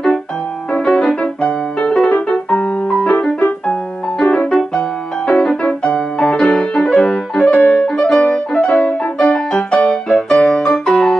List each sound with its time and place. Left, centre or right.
0.7 s music: centre
2.0 s piano: left
4.2 s music: left
6.1 s piano: centre
7.8 s brass instrument: centre
8.6 s music: left